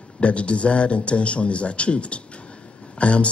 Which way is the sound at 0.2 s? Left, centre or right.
Left.